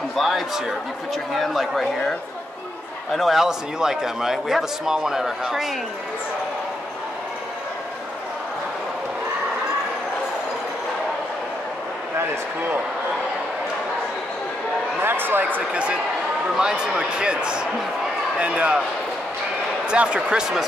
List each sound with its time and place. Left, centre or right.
0.1 s a man's voice: centre
15.0 s a sound: right
15.7 s speech: centre
19.9 s speech: centre